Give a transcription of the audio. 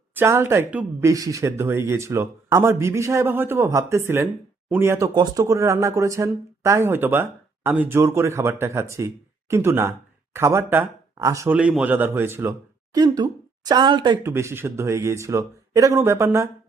চালটা একটু বেশি সেদ্ধ হয়ে গিয়েছিল। আমার বিবি সাহেবা হয়তোবা ভাবতেছিলেন উনি এত কষ্ট করে রান্না করেছেন, তাই হয়তোবা আমি জোর করে খাবারটা খাচ্ছি। কিন্তু না, খাবারটা আসলেই মজাদার হয়েছিল, কিন্তু চালটা একটু বেশি সেদ্ধ হয়ে গিয়েছিল। এটা কোনো ব্যাপার না।